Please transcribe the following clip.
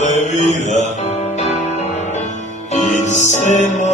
De vida y se.